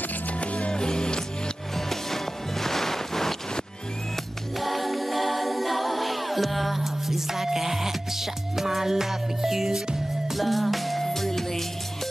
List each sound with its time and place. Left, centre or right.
0.4 s music: left
0.7 s music: left
1.9 s music: centre
4.6 s music: centre
10.3 s music: centre
11.0 s music: centre